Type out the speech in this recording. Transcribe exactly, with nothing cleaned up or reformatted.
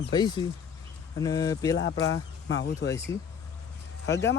ભાઈ છે અને પેલા આપણા માહુત હોય છે હગામાં.